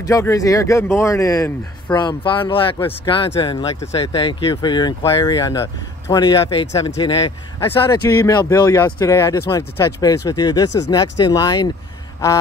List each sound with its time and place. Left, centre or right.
0.0 s speech: centre